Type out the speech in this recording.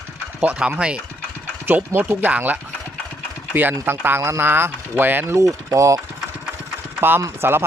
เพราะทำให้ จบหมดทุกอย่างแล้ว เปลี่ยนต่างๆนานาแหวนลูกปอก ปั๊มสารพัด